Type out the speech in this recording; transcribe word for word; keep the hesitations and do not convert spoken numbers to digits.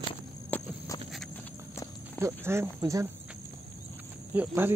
Yuk sayang, hujan. Yuk lari.